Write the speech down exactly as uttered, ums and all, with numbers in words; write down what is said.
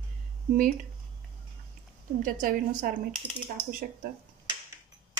मीठ तुमच्या चवीनुसार मीठ किती टाकू शकता.